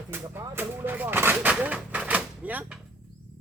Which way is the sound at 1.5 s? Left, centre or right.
Centre.